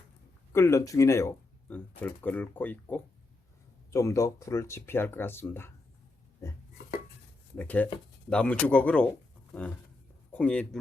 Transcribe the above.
끓는 중이네요. 들끓고 있고 좀 더 불을 지펴야 할 것 같습니다. 네. 이렇게 나무 주걱으로 콩이.